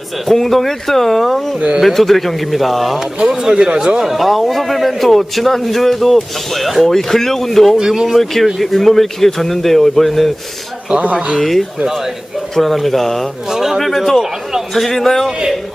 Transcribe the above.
공동 1등 멘토들의 경기입니다. 파도타기라죠? 아, 홍성필 멘토 지난주에도 이 근력 운동 윗몸 일으키기를 졌는데요. 이번에는 팔굽혀펴기 불안합니다. 홍성필 멘토 자신 있나요?